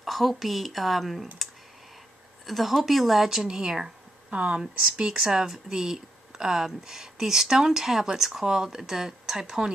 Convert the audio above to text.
Hopi legend here speaks of these stone tablets called the Tiponi